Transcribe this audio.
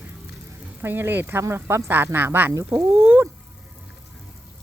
พญาเลศทำความสะอาดหน้าบ้านอยู่พูน